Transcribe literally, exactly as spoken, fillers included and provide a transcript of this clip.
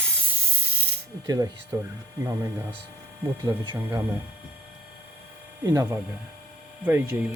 I tyle historii. Mamy gaz. Butlę wyciągamy i na wagę. Wejdzie ile.